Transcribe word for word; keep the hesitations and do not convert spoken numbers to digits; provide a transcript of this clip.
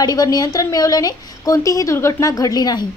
गाडीवर नियंत्रण मिळवल्याने कोणतीही दुर्घटना घडली नाही.